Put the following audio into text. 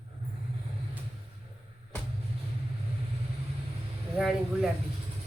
રાણી ગુલાબી.